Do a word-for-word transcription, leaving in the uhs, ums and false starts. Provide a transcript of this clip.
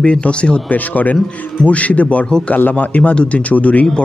নসিহত পেশ করেন মুর্শিদে বরহক আল্লামা ইমাদউদ্দিন চৌধুরী।